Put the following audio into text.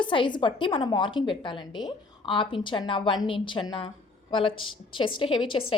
Size బట్టి మనం marking పెట్టాలండి. హాఫ్ ఇంచ్ అన్నా 1 ఇంచ్ అన్నా, వాళ్ళ chest heavy chest.